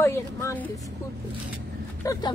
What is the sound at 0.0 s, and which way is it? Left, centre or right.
Speech, centre.